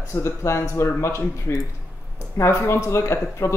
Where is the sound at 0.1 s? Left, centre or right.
Left.